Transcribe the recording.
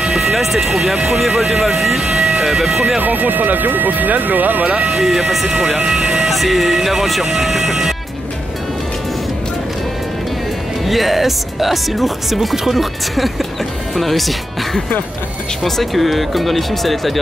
Au final, c'était trop bien. Premier vol de ma vie, première rencontre en avion au final, Laura, voilà, et enfin, c'est trop bien. C'est une aventure. Yes! Ah, c'est lourd, c'est beaucoup trop lourd. On a réussi. Je pensais que, comme dans les films, ça allait être la